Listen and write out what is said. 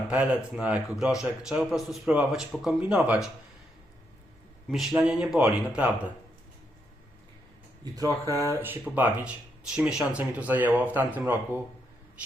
Pelet, na ekogroszek. Trzeba po prostu spróbować pokombinować. Myślenie nie boli, naprawdę. I trochę się pobawić. 3 miesiące mi to zajęło w tamtym roku.